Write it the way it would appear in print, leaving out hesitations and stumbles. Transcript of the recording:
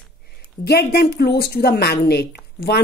Get them close to the magnet, one